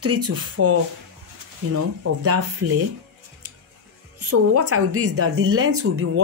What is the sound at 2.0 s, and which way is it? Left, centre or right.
Speech, right.